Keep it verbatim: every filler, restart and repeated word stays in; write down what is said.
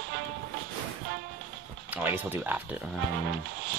Oh, I guess we'll do after. Um,